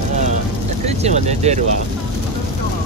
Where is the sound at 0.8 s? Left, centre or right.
Centre.